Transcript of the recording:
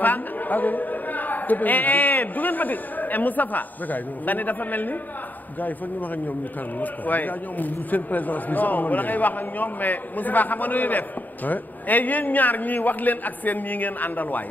Du ngeen ma dégg Moustapha. Bécaye, nga ni dafa mel ni. Gars yi foog ñu wax ak ñoom ñu calme quoi. Ouais. Gars yi ñoom seen présence bi sax. Non, da ngay wax ak ñoom, mais Moustapha, xam nga nu ñuy def. Ouais. Et yéen ñaar ñii wax leen ak seen ñii ngeen àndal waay.